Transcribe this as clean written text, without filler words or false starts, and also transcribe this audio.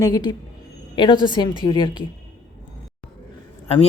Negative. এটা হচ্ছে same theory আর কি। আমি।